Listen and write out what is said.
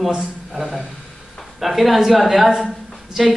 Frumos arătat. Dacă era în ziua de azi, ziceai.